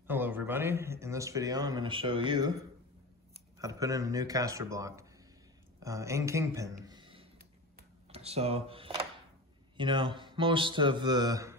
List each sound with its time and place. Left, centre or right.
0.0 s a man's voice: centre
3.5 s a man's voice: centre
6.9 s a sound: centre
9.8 s a man's voice: centre